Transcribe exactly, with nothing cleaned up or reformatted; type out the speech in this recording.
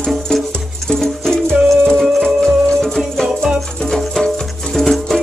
Jingo, jingo, bop.